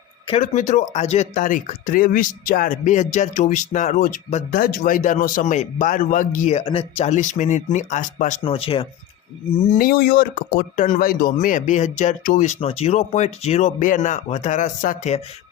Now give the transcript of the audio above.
ખેડૂત મિત્રો, આજે તારીખ 23/4/2024ના રોજ બધા જ વાયદાનો સમય 12 વાગ્યે અને 40 મિનિટની આસપાસનો છે. New York cotton વાયદો મે 2024નો 0.02ના વધારા સાથે.